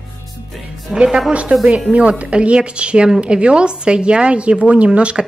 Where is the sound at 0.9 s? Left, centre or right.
Right.